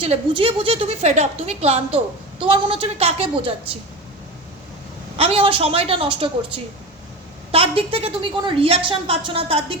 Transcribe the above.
ছেলে, বুঝিয়ে বুঝিয়ে তুমি ফেড আপ, তুমি ক্লান্ত, তোমার মনে হচ্ছে আমি কাকে বোঝাচ্ছি, আমি আমার সময়টা নষ্ট করছি। তার দিক থেকে তুমি কোনো রিয়াকশান পাচ্ছ না, তার দিক।